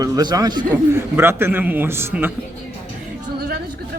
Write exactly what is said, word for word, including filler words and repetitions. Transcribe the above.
Лежаночку брати не можна. Що лежаночку треба.